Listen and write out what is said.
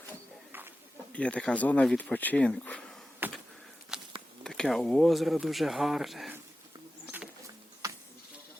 Є така зона відпочинку. Таке озеро дуже гарне.